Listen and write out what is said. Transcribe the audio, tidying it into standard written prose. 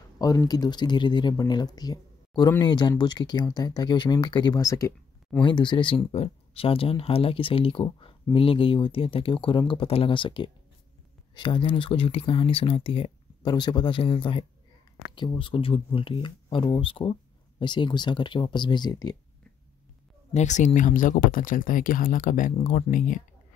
और उनकी दोस्ती धीरे धीरे बढ़ने लगती है। खुर्रम ने यह जानबूझ के किया होता है ताकि वो शमीम के करीब आ सके। वहीं दूसरे सीन पर शाहजहां हाला की सहेली को मिलने गई होती है ताकि वो खुर्रम का पता लगा सके। शाहजहां उसको झूठी कहानी सुनाती है, पर उसे पता चलता है कि वो उसको झूठ बोल रही है और वो उसको वैसे ही गुस्सा करके वापस भेज देती है। नेक्स्ट सीन में हमज़ा को पता चलता है कि हाला का बैंक अकाउंट नहीं है।